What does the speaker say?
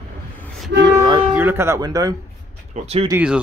You look at that window, got two diesels.